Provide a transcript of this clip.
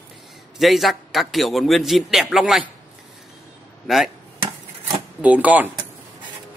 Dây rắc các kiểu còn nguyên zin đẹp long lanh. Đấy. 4 con.